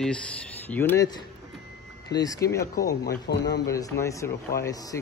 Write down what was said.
This unit, please give me a call. My phone number is 905.